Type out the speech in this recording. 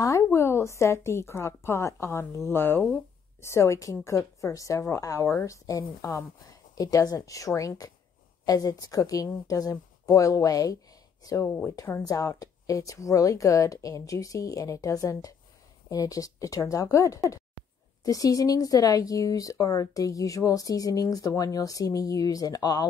I will set the crock pot on low so it can cook for several hours and it doesn't shrink as it's cooking, doesn't boil away. So it turns out it's really good and juicy, and it turns out good. The seasonings that I use are the usual seasonings, the one you'll see me use in all